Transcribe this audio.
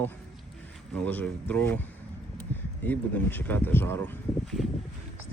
Наложив дров і будемо чекати жару.